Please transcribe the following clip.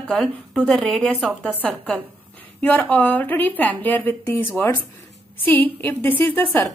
To the radius of the circle. You are already familiar with these words. See, if this is the circle.